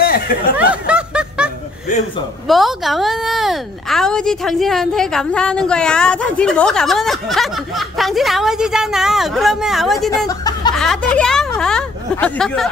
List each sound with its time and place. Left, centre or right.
0.0 s a sound: left
0.8 s snicker: centre
2.4 s a woman's voice: centre
10.2 s chuckle: centre
10.9 s speech: centre